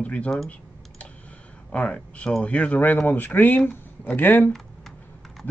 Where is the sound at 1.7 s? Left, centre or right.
Centre.